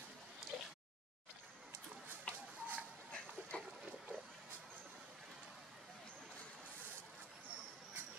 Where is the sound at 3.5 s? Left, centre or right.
Left.